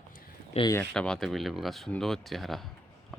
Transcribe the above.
এই একটা বাতাবি লেবু গাছ, সুন্দর চেহারা।